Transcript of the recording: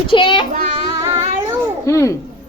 છે?